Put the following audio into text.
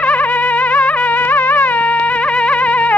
(no speech)